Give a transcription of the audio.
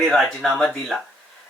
राजीनामा दिला.